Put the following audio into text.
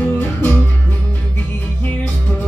The years.